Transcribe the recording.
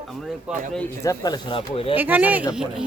আমরা দেখবো আপনি হিজাব কালেকশন আপু, এটা এখানে। হিজাব বলে।